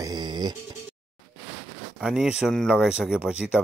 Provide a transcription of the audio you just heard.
अनि सुन लगाइसकेपछि।